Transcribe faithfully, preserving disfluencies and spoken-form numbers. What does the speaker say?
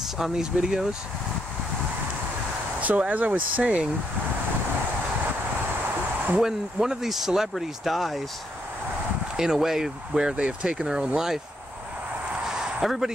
On these videos. So as I was saying, when one of these celebrities dies in a way where they have taken their own life, everybody